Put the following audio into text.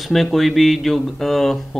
उसमें कोई भी जो।